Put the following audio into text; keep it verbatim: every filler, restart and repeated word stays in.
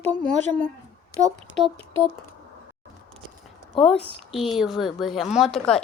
Поможемо. Топ, топ, топ. Ось і в бегемотика.